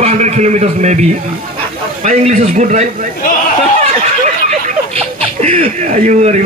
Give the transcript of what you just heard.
400 kilometers maybe. My English is good, right? Ayo.